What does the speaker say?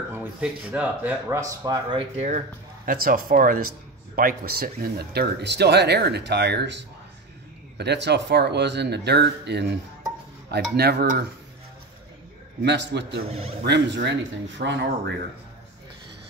When we picked it up, that rust spot right there, that's how far this bike was sitting in the dirt. It still had air in the tires, but that's how far it was in the dirt, and I've never messed with the rims or anything, front or rear.